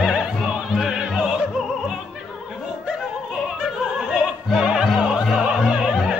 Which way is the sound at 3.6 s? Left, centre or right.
Centre.